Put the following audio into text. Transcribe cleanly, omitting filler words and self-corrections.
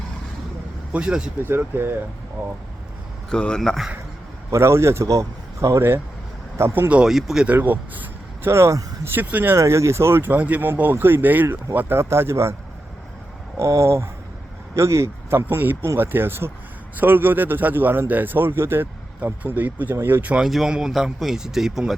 보시다시피 저렇게 뭐라 그러죠, 저거 가을에 단풍도 이쁘게 들고, 저는 십수년을 여기 서울중앙지방법원 거의 매일 왔다 갔다 하지만 여기 단풍이 이쁜 것 같아요. 서울교대도 자주 가는데 서울교대 단풍도 이쁘지만 여기 중앙지방법원 단풍이 진짜 이쁜 것 같아요.